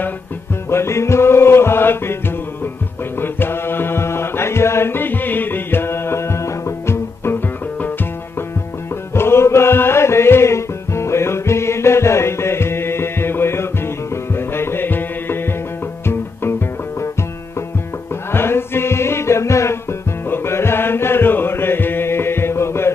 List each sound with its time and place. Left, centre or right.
0.7 s music: left
3.2 s mantra: left
9.1 s music: left
18.3 s music: left